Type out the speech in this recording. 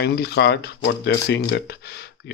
Final card, what they're saying that.